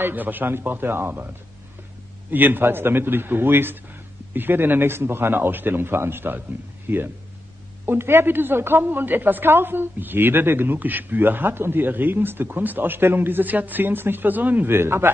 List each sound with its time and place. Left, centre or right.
0.0 s a woman's voice: right
2.3 s a woman's voice: right